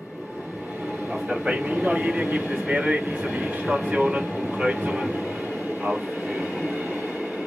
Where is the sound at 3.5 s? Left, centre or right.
Right.